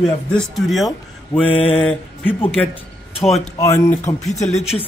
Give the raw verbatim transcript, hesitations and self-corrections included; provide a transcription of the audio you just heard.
We have this studio where people get taught on computer literacy.